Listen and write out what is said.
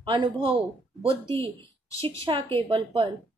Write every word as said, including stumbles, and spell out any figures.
अनुभव, बुद्धि, शिक्षा के बल पर